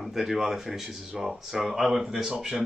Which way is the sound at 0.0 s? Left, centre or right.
Centre.